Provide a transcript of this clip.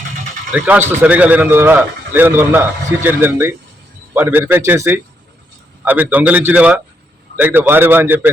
Records సరిగా లేనందువలన seize చేయడం జరిగింది. వాటిని వెరిఫై చేసి అవి దొంగలించినవా లేకపోతే వారివా అని చెప్పేసి.